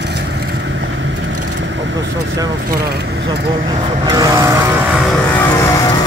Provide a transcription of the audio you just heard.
Opet sad semafora za bolnicu.